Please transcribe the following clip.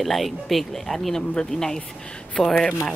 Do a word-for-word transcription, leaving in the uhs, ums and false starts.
Like big lit. I need them really nice for my